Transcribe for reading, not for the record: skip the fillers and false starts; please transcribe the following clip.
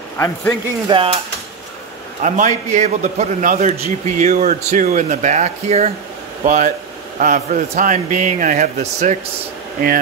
I'm thinking that I might be able to put another GPU or two in the back here, but for the time being, I have the 6 and